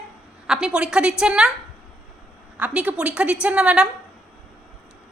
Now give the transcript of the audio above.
আপনি পরীক্ষা দিচ্ছেন না? আপনি কি পরীক্ষা দিচ্ছেন না ম্যাডাম?